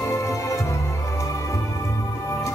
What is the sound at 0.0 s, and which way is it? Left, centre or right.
Music, left.